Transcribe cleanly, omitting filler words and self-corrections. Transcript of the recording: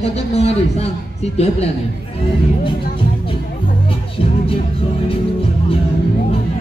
คนจักหน่อยดิ สร้างสิจบแล้วนี่